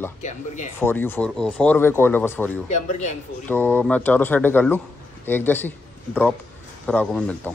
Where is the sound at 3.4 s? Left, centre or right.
Centre.